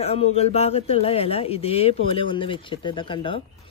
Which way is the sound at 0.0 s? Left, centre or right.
Left.